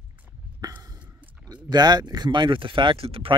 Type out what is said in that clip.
That combined with the fact that the price